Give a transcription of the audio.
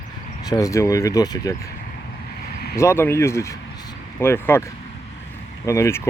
Сейчас сделаю видосик, як задом їздить. Лайфхак для новичков.